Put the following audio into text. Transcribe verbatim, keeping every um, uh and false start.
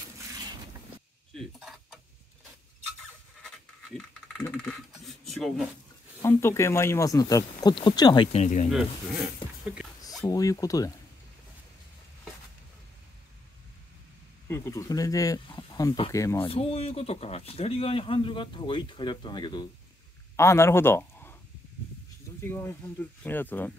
え、違うな。反時計前に回すんだったらこ、こっちが入ってないといけないんだよ。ですよね。そういうことだよ。そういうことです。それで反時計回り。そういうことか。左側にハンドルがあった方がいいって書いてあったんだけど。ああ、なるほど。左側にハンドル。これだと。